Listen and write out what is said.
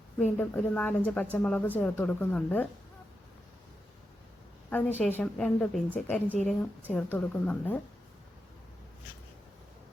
വീണ്ടും ഒരു 4-5 പച്ചമുളക് ചേർത്ത് കൊടുക്കുന്നുണ്ട്. അതിനുശേഷം 2 പിഞ്ച് കരിഞ്ചീരകം ചേർത്ത് കൊടുക്കുന്നുണ്ട്.